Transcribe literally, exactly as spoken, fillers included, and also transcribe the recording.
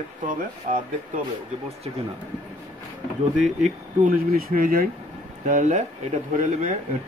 দেখতে হবে আর দেখতে হবে যে বসছে কিনা। যদি একটু উনিশ বিশ হয়ে যায় তাহলে এটা ধরে নেবে।